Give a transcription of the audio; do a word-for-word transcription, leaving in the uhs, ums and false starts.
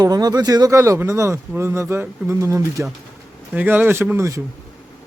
തുടങ്ങാത്ത ചെയ്ത് നോക്കാമല്ലോ. പിന്നെന്താണ്, ഇവിടെ ഇന്നത്തെ ഇത് നിന്നോണ്ടിരിക്കാം. എനിക്ക് നല്ല വിശപ്പുണ്ട് നിഷു.